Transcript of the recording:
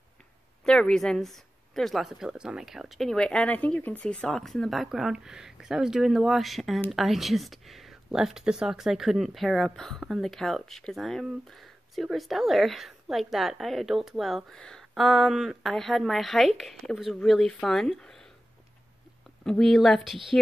There are reasons. There's lots of pillows on my couch. Anyway, and I think you can see socks in the background because I was doing the wash and I just left the socks I couldn't pair up on the couch because I'm super stellar like that. I adult well. I had my hike. It was really fun. We left here.